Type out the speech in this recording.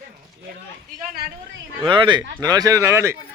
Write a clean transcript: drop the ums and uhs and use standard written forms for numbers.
నడవండి, నడవండి, నడవండి.